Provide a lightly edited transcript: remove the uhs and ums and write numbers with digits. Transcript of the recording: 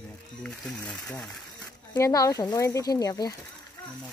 Nhớ nó là chuẩn tôi đi trên nhà bây giờ.